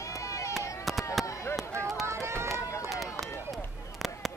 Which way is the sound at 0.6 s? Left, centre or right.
Left.